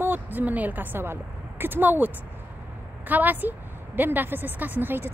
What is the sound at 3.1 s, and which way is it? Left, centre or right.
A woman's voice, right.